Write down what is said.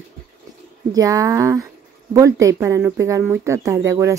Já voltei para não pegar muito a tarde. Agora.